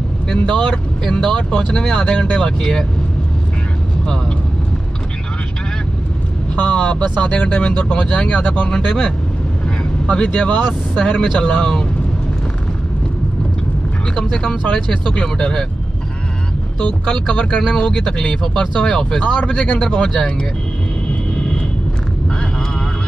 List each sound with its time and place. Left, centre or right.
0.6 s speech: centre
6.5 s speech: left
8.6 s speech: centre
10.0 s speech: left
14.1 s speech: centre
16.8 s speech: left